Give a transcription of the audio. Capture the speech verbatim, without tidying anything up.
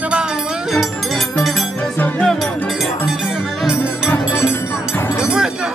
Ese huevo. Demuestra.